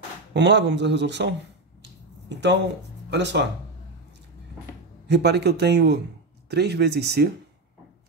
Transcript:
Vamos lá, vamos à resolução? Então, olha só. Repare que eu tenho 3 vezes C.